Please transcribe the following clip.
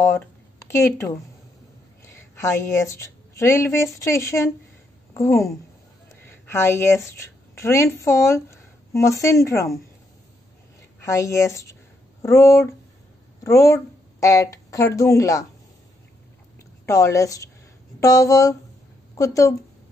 Or K2. Highest railway station, Ghum. Highest rainfall, Mawsynram. Highest road, road at Khardungla. Tallest tower, Qutub.